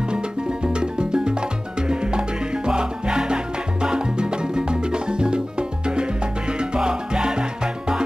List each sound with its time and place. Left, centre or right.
0.1 s music: right